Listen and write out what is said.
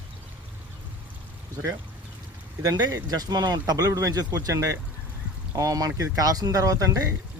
చూసారుగా, ఇదండి జస్ట్ మనం టబ్బులు ఇప్పుడు పెంచేసుకోవచ్చండి. మనకి ఇది కాసిన తర్వాత అండి.